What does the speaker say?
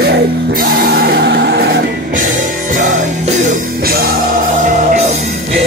It's time to go.